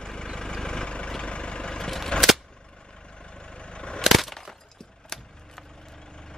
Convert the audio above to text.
(no speech)